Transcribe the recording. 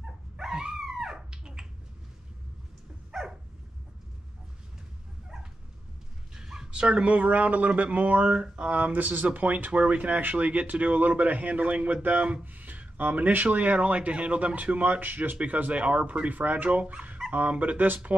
Starting to move around a little bit more. This is the point where we can actually get to do a little bit of handling with them. Initially, I don't like to handle them too much just because they are pretty fragile. But at this point,